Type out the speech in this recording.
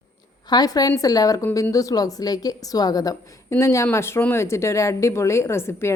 Hi friends, എല്ലാവർക്കും ബിന്ദുസ് വ്ളോഗ്സിലേക്ക് സ്വാഗതം. ഇന്ന് ഞാൻ മഷ്റൂം വെച്ചിട്ട് ഒരു അടിപൊളി റെസിപ്പിയാണ്.